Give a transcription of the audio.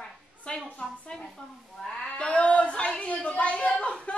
Xoay một vòng, xoay một vòng. Wow. Trời ơi, xoay cái gì mà bay hết luôn.